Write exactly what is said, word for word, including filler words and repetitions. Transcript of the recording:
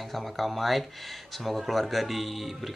Sama Kak Mike. Semoga keluarga diberi.